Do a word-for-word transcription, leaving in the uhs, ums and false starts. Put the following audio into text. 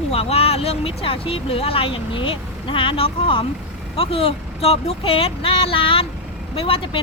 ห่วงว่าเรื่องมิจฉาชีพหรืออะไรอย่างนี้นะคะน้องข้าวหอมก็คือจบทุกเคสหน้าร้าน ไม่ว่าจะเป็น